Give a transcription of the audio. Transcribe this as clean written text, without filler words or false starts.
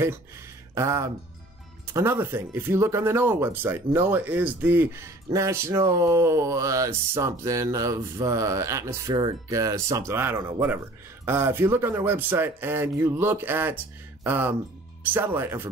Another thing, if you look on the NOAA website, NOAA is the national something of atmospheric something, I don't know, whatever. If you look on their website and you look at satellite information,